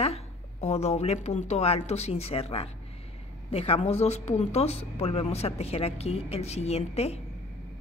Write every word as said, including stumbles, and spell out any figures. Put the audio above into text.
O doble punto alto sin cerrar. Dejamos dos puntos, volvemos a tejer aquí el siguiente.